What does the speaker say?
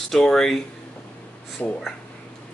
Story 4.